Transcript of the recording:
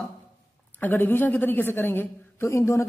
अगर डिवीजन के तरीके से करेंगे तो इन दोनों।